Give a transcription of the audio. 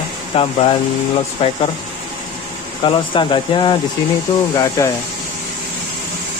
Tambahan loudspeaker. Kalau standarnya di sini itu nggak ada ya.